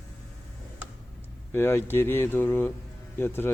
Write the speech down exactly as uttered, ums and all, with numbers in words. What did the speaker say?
Veya geriye doğru yatırabilirsiniz.